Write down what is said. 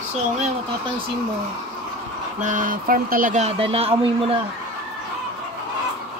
So ngayon mapapansin mo na farm talaga dahil naamoy mo na.